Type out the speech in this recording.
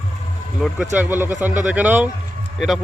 Load করছে, একবার লোকেশানটা দেখে নাও। এটা।